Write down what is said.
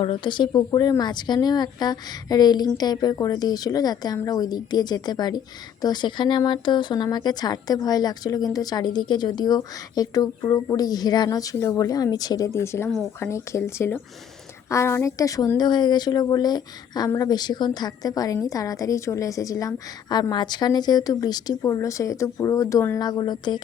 তো সেই পুকুরের মাঝখানেও একটা রেলিং টাইপের করে দিয়েছিল যাতে আমরা ওই দিক দিয়ে যেতে পারি। তো সেখানে আমার তো সোনামাকে ছাড়তে ভয় লাগছিলো, কিন্তু চারিদিকে যদিও একটু পুরোপুরি ঘেরানো ছিল বলে আমি ছেড়ে দিয়েছিলাম, ও ওখানেই খেলছিল। আর অনেকটা সন্ধে হয়ে গেছিলো বলে আমরা বেশিক্ষণ থাকতে পারিনি, তাড়াতাড়ি চলে এসেছিলাম। আর মাঝখানে যেহেতু বৃষ্টি পড়লো সেহেতু পুরো দোলনাগুলোতে।